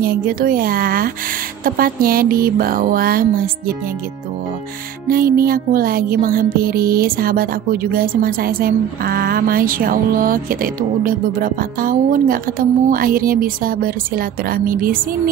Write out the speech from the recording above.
Gitu ya, tepatnya di bawah masjidnya gitu. Nah, ini aku lagi menghampiri sahabat aku juga semasa SMA. Masya Allah, kita itu udah beberapa tahun gak ketemu, akhirnya bisa bersilaturahmi di sini.